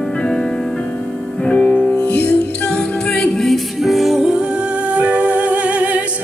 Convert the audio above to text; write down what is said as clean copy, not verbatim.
You don't bring me flowers.